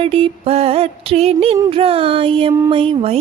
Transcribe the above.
பற்றி நின்றாயம்மை.